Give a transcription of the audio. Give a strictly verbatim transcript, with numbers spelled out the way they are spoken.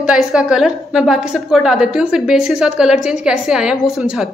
होता है इसका कलर। मैं बाकी सबको हटा देती हूँ, फिर बेस के साथ कलर चेंज कैसे आए हैं वो समझाती हूँ।